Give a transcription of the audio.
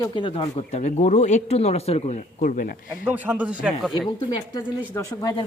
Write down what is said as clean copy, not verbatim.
কিন্তু দহন করতে হবে, গরু একটু নড়াচড়া করবে না, একদম শান্তশিষ্ট এক কথায়। এবং তুমি একটা জিনিস দর্শক ভাইদের।